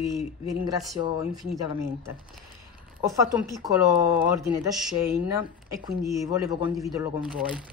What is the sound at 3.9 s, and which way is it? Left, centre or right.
Speech, left.